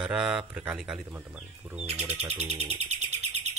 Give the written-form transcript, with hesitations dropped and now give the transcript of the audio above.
Berkali-kali teman-teman, burung murai batu.